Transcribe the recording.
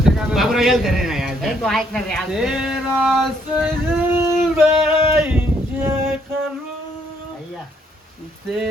बाबूराव याल रे ना याल. नाही, तू ऐकणार रे आज. तेरा सजल करू. अय्या.